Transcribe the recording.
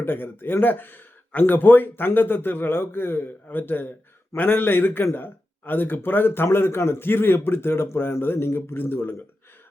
கருத்து. ஏன்னா அங்கே போய் தங்கத்தை தேடுற அளவுக்கு அவற்றை மனநிலை இருக்கண்டா, அதுக்கு பிறகு தமிழருக்கான தீர்வு எப்படி தேடப்படுறன்றதை நீங்கள் புரிந்து கொள்ளுங்கள்.